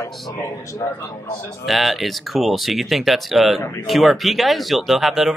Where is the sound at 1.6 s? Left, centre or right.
Centre.